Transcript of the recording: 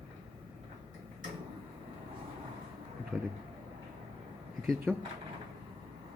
이렇게 했죠?